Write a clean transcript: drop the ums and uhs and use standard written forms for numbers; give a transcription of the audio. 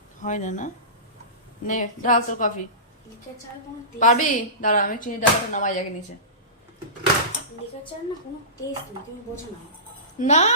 হয় না, না নে ঢাল তোর কফি। লিকার চায়ের কোনো টেস্ট পারবি? দাঁড়া, আমি চিনি ডাবাটা নামাই আগে নিচে। লিকার চায়ের না কোনো টেস্ট নেই, তুমি বোঝো না। না।